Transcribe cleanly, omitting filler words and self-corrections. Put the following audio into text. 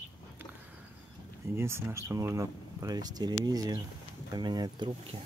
Единственное, что нужно провести ревизию, поменять трубки.